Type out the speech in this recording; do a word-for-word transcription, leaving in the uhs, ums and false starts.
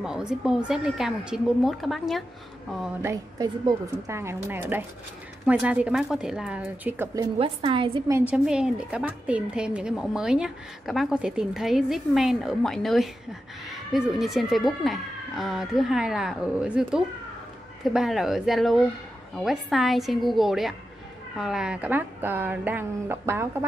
Mẫu Zippo Replica một chín bốn mốt các bác nhé. Ờ, đây, cây Zippo của chúng ta ngày hôm nay ở đây. Ngoài ra thì các bác có thể là truy cập lên website zipman chấm vn để các bác tìm thêm những cái mẫu mới nhé. Các bác có thể tìm thấy Zipman ở mọi nơi. Ví dụ như trên Facebook này, à, thứ hai là ở YouTube, thứ ba là ở Zalo, ở website trên Google đấy ạ. Hoặc là các bác uh, đang đọc báo các bác.